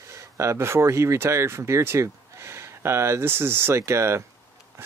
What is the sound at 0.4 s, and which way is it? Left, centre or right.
Speech, right.